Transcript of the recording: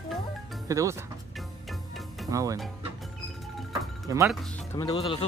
¿Sí te gusta? Ah, bueno. ¿Y Marcos? ¿También te gusta la sopa?